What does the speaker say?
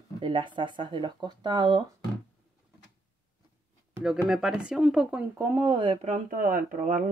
De las asas de los costados. Lo que me pareció un poco incómodo de pronto al probarlo.